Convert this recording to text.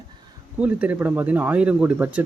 கூலி திரைப்படம் பார்த்தீங்கன்னா 1000 கோடி பட்ஜெட்.